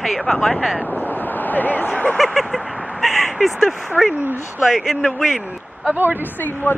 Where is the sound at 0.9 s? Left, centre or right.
Left.